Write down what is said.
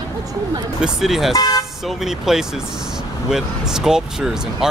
This city has so many places with sculptures and art.